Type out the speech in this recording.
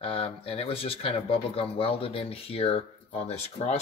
And it was just kind of bubblegum welded in here on this cross.